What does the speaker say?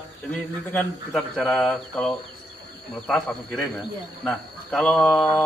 Ini kan kita bicara kalau menetas langsung kirim ya. Iya. Nah, kalau